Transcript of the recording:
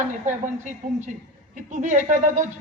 साहेबांची, तुमची, की तुम्ही एखादा जो.